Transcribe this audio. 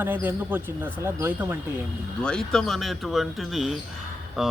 అనేది ఎందుకు వచ్చింది అసలు? ద్వైతం అంటే ఏంటి? ద్వైతం అనేటువంటిది.